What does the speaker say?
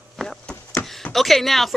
Yep. Okay, now for